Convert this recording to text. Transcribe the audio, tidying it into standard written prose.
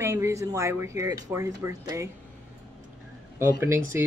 Main reason why we're here, it's for his birthday. Opening season.